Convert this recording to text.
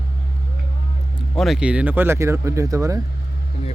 অনেক ইট, এনে কয় লাখ ইট হতে পারে?